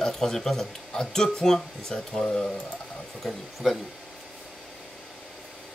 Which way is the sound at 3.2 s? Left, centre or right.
Centre.